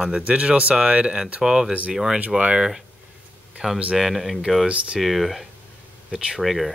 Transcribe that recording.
On the digital side, and 12 is the orange wire, comes in and goes to the trigger.